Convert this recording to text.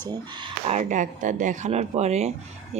আর doctor দেখানোর পরে।